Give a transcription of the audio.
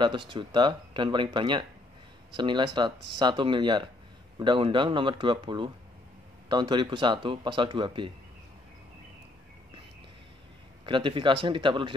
200 juta dan paling banyak senilai 1 miliar. Undang-Undang Nomor 20 Tahun 2001 Pasal 2B. Gratifikasi yang tidak perlu.